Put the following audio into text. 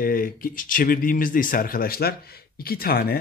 Çevirdiğimizde ise arkadaşlar iki tane.